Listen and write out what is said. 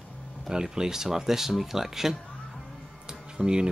Really pleased to have this in my collection. It's from